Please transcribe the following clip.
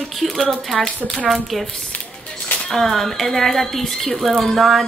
Cute little tags to put on gifts. And then I got these cute little nod.